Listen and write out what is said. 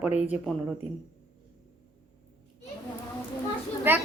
পরে এই যে 15 দিন।